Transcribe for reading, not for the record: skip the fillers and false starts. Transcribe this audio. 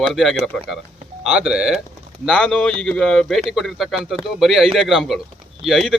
ವರದಿ ಆಗಿರೋ ಪ್ರಕಾರ. ಆದರೆ ನಾನು ಈಗ ಭೇಟಿ ಕೊಟ್ಟಿರ್ತಕ್ಕಂಥದ್ದು ಬರೀ 5 ಗ್ರಾಮಗಳು. ಈ 5